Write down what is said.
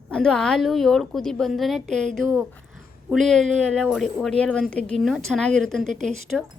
ಒಂದು ಹಾಲು 7 ಕುದಿ ಬಂದ್ರೇ ಇದು ಹುಳಿ ಎಲ್ಲ ಒಡೆಯಲ್ವಂತೆ ಗಿಣ್ಣು, ಚೆನ್ನಾಗಿರುತ್ತಂತೆ ಟೇಸ್ಟು.